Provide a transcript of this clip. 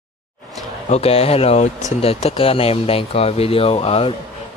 Ok, hello, xin chào tất cả anh em đang coi video ở.